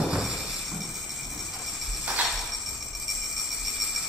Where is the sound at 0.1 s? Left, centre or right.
Centre.